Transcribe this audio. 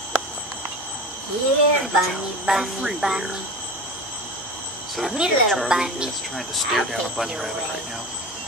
Here, bunny, bunny, bunny. So Come here, little bunny. Charlie is trying to stare down a bunny rabbit right now.